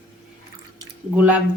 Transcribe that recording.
গোলাপ।